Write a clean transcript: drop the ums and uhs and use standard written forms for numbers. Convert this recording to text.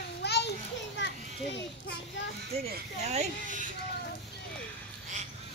Way too much food, Kanga. Did it, eh?